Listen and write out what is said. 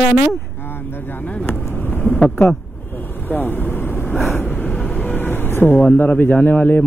जाना है? हाँ अंदर जाना है ना। पक्का? पक्का। तो अंदर अभी जाने वाले।